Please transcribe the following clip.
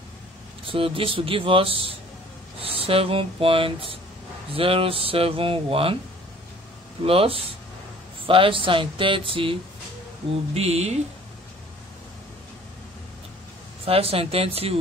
So this will give us 7.071 plus 5 sine 30 will be 5 sine 30.